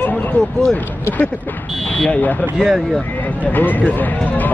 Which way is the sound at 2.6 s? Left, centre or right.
Centre.